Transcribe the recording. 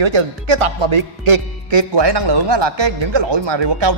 Giữa chừng. Cái tập mà bị kiệt kiệt quệ năng lượng á là những cái loại mà pre-workout.